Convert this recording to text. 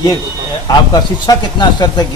ये आपका शिक्षा कितना स्तर तक?